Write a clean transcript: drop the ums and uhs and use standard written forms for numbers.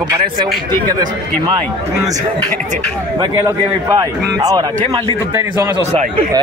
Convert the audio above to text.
Parece un ticket de Esquimay. Ve que es lo que es mi pai. Ahora, ¿qué malditos tenis son esos ahí?